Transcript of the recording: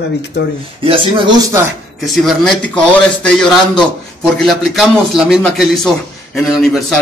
La victoria. Y así me gusta que Cibernético ahora esté llorando porque le aplicamos la misma que él hizo en el aniversario.